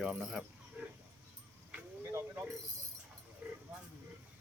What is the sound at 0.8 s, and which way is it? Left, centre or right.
Dog, centre.